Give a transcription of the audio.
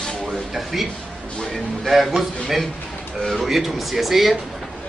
والتخريب، وانه ده جزء من رؤيتهم السياسية.